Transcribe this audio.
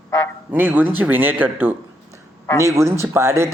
నీ గురించి వినేటట్టు, నీ గురించి పాడేటట్టు.